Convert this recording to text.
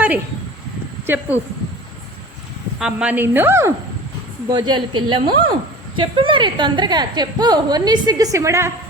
మరి చెప్పు అమ్మ, నిన్ను భోజాలు కిల్లము. చెప్పు మరి తొందరగా చెప్పు. ఒన్ని సిగ్గు సిమడా.